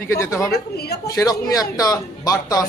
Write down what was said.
দিকে যেতে হবে, সেরকমই একটা বার্তা।